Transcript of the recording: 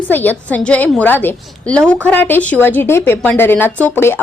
Syed, Sanjay Murade, Lahu Kharate, Shivaji Dhepe, Pandharinath Chopde.